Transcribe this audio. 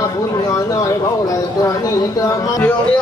บุญน้อยๆ เบาไหลตัวนี้ตัวมา